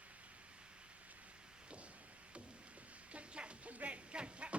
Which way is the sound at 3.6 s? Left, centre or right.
Right.